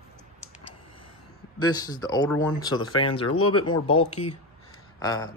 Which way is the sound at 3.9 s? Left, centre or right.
Centre.